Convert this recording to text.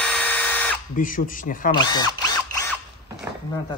Бесщеточный hammasi. Undan.